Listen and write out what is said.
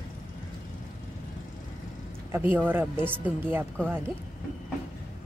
अभी और अपडेट्स दूंगी आपको आगे।